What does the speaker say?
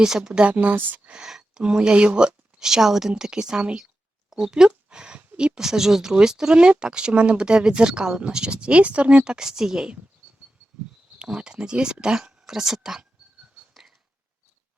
Буде в нас, тому я його ще один такий самий куплю і посаджу з другої сторони, так що в мене буде відзеркалено, що з цієї сторони, так з цієї. От, надіюсь, буде красота.